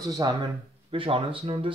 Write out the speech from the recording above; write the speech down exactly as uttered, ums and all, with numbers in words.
Zusammen, wir schauen uns nun das